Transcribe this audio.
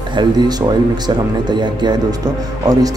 Healthy soil mixer हमने तैयार किया है दोस्तों। और इसके